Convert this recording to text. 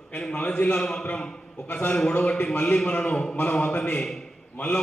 కానీ మన జిల్లాలో మాత్రం ఒకసారి ఓడగొట్టి మళ్ళీ మనం అతన్ని మళ్ళీ.